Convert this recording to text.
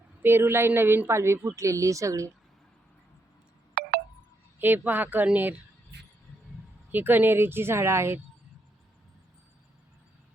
पेरूलाही नवीन पालवी फुटलेली सगळी. हे पहा कणेर, ही कणेरीची झाडं आहेत.